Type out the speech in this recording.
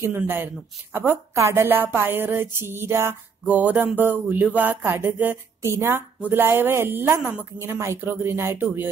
ക്കുന്നുണ്ടായിരുന്നു. അപ്പോൾ കടല, പയറ്, ചീര, ഗോതമ്പ്, ഉലുവ, കടുക്, തിന മുതലായവയെല്ലാം നമുക്കിങ്ങനെ മൈക്രോഗ്രീനായിട്ട് ഉപയോഗിക്കാം.